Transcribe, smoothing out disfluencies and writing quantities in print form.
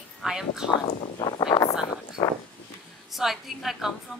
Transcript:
I am Khan. I'm Sana Khan. So I think I come from